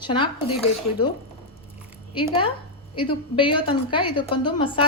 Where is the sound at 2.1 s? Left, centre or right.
Centre.